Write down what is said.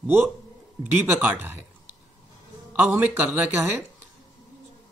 वो डी पे काटा है। अब हमें करना क्या है,